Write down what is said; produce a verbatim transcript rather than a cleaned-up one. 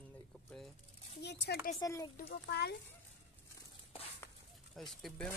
कपड़े। ये छोटे से लड्डू गोपाल। इस डिब्बे में।